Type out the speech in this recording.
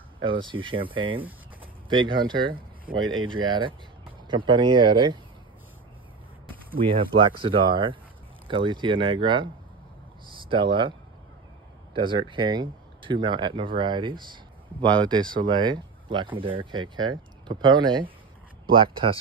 LSU Champagne, Big Hunter, White Adriatic, Campaniere. We have Black Zadar, Galicia Negra, Stella, Desert King, two Mount Etna varieties, Violet de Soleil, Black Madeira KK, Papone, Black Tusk.